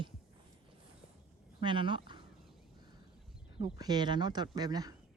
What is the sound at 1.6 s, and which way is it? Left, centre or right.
Speech, centre.